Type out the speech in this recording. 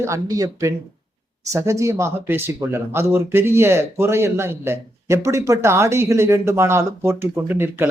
அந்நிய பெண் சகஜியமாக பேசிக்கொள்ளலாம். அது ஒரு பெரிய குறையெல்லாம் இல்லை. எப்படிப்பட்ட ஆடைகளை வேண்டுமானாலும் போட்டுக்கொண்டு நிற்கலாம்.